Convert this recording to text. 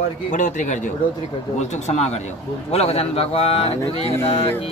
बढ़ोतरी कर दो, बढ़ोतरी कर दो, भूल चूक क्षमा कर दो। बोलो गजानन भगवान गुरुदेव की।